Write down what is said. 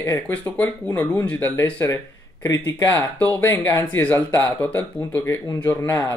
Questo qualcuno, lungi dall'essere criticato, venga anzi esaltato, a tal punto che un giornale